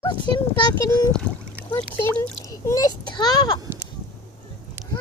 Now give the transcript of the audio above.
Put him back in, put him in his top.